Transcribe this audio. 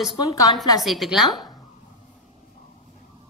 Spoon cornflour சேர்த்துக்கலாம்.